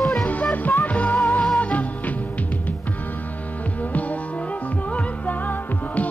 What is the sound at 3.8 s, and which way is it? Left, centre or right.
Music, left.